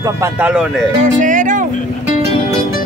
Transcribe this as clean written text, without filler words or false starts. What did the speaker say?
Con pantalones. Grosero.